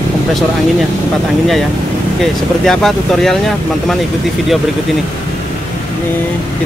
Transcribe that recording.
Kompresor anginnya, tempat anginnya ya. Oke, seperti apa tutorialnya? Teman-teman ikuti video berikut ini. Ini.